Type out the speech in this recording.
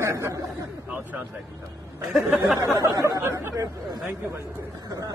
I'll translate. Thank you, bhai.